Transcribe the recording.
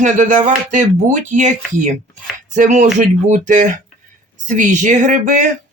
Можна додавати будь-які. Це можуть бути свіжі гриби.